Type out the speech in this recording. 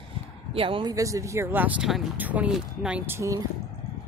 Yeah, when we visited here last time in 2019,